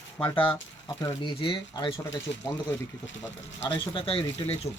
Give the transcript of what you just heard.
মালটা আপনারা নিয়ে যেয়ে 250 টাকায় চোখ বন্ধ করে বিক্রি করতে পারবেন। 250 টাকায় রিটেলে চোখ।